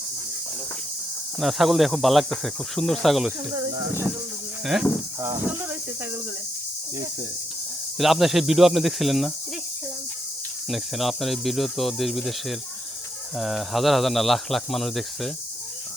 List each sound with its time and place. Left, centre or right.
1.4 s speech: centre
3.1 s speech: centre
4.6 s speech: centre
7.9 s speech: centre
10.7 s speech: centre